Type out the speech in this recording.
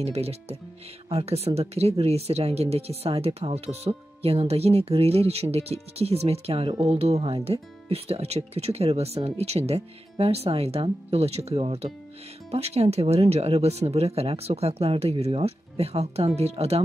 Belirtti. Arkasında pire grisi rengindeki sade paltosu, yanında yine griler içindeki iki hizmetkarı olduğu halde üstü açık küçük arabasının içinde Versailles'dan yola çıkıyordu. Başkente varınca arabasını bırakarak sokaklarda yürüyor ve halktan bir adam